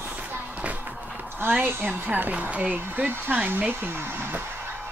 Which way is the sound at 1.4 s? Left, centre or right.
Right.